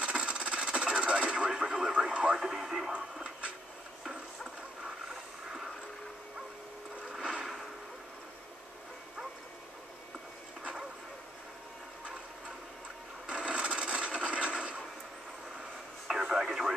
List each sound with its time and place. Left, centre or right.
0.0 s radio: right
2.0 s speech: centre
2.9 s speech: right
7.1 s a sound: centre
13.3 s wood: right
16.1 s radio: centre